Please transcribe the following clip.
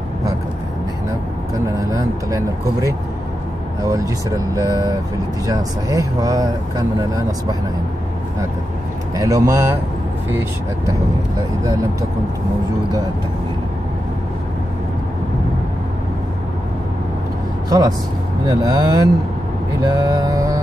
هكذا. نحن كنا الآن طلعنا الكوبري أو الجسر في الاتجاه الصحيح، وكان من الآن أصبحنا هنا هكذا. يعني لو ما فيش التحويل، إذا لم تكن موجودة التحويل. خلاص من الآن إلى.